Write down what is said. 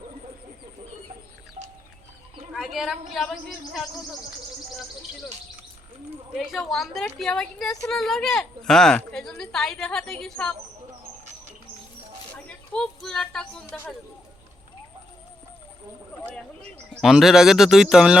আগে এরম টিয়া পাখির খ্যাত হতো না, এরকম ছিল না। এইসব অন্ধ্রের টিয়া পাখি নিয়ে এসেছিল লোকে, হ্যাঁ, সেই জন্য তাই দেখাতে কি সব আগে খুব দুই একটা কম দেখা যেত। অন্ধ্রের আগে তো তুই তামিলনাড়ু।